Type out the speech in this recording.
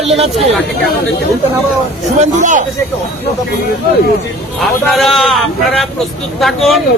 আপনারা প্রস্তুত থাকুন।